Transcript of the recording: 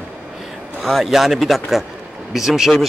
Ha yani bir dakika. Bizim şeyimiz.